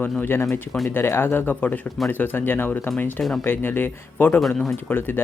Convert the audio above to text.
ಜನ ಮೆಚ್ಚಿಕೊಂಡಿದ್ದಾರೆ. ಆಗಾಗ ಫೋಟೋಶೂಟ್ ಮಾಡಿಸುವ ಸಂಜನಾ ಅವರು ತಮ್ಮ ಇನ್ಸ್ಟಾಗ್ರಾಮ್ ಪೇಜ್ನಲ್ಲಿ ಫೋಟೋಗಳನ್ನು ಹಂಚಿಕೊಳ್ಳುತ್ತಿದ್ದಾರೆ.